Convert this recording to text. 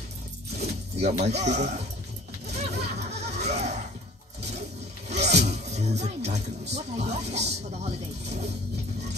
You got mics, people? See through the dragon's What are your plans for the holidays?